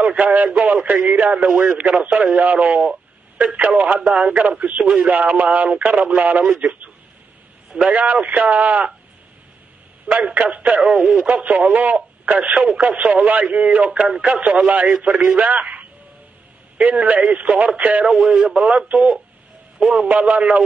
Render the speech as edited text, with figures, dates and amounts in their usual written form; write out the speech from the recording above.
Ee gobolka Hiiraanna way isgarabsanayaan oo cid kaloo hadda aan garabka sugaynaa ama aan ka rabnaana ma jirto. Dagaalka dhan kasta oo uu ka socdo, ka shaw ka socda iyo kan ka socdaa ee Farlibaax, in la iska hor keeno weeye ballantu. Dhul badanna.